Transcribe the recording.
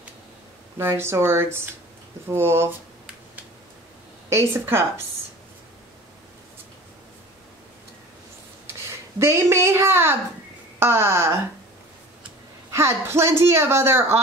Knight of Swords, the Fool, Ace of Cups. They may have had plenty of other